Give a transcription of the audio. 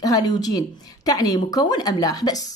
هالوجين تعني مكون أملاح بس.